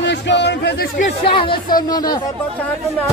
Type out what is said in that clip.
دانشگاه علوم پزشکی شهر سمنانه.